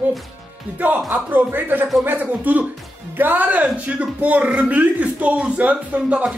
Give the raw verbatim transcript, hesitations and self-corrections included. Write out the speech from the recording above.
Então, ó, aproveita, já começa com tudo garantido por mim que estou usando, senão não tava aqui.